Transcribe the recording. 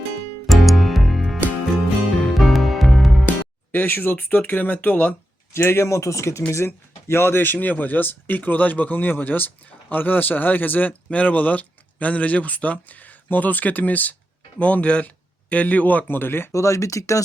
534 kilometre olan CG motosikletimizin yağ değişimini yapacağız. İlk rodaj bakımını yapacağız. Arkadaşlar herkese merhabalar. Ben Recep Usta. Motosikletimiz Mondial 50 UAK modeli. Rodaj bittikten